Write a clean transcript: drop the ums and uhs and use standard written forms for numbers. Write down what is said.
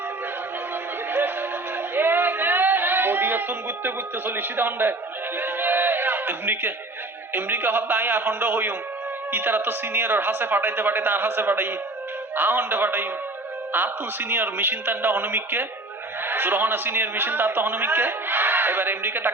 ফটিয়াত্তুন ঘুরতে ঘুরতে চলি সিধা হন্ডে? আমেরিকা। আমেরিকা হদ্দে আঁই আর হন্ডে হইয়ুম? ইতারা তো সিনিয়রর হাছে ফাটাইতে ফাটাইতে আঁর হাছে ফাটাইয়ে। আঁই হন্ডে ফাটাইয়ুম? আঁত্তুন সিনিয়র মেশিন তান্ডা হনো মিক্কে? জোরে হঅ না, সিনিয়র মেশিন তার তো হনো মিক্কে? এবার আমেরিকা।